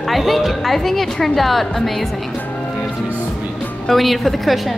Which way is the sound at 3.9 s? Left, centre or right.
Centre.